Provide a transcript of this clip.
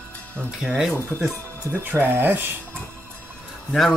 Okay, we'll put this to the trash. Now we're